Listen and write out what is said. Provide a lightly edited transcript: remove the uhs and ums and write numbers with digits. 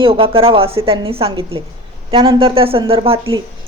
योगा करावा असे त्यांनी सांगितले. त्यानंतर त्या संदर्भातली.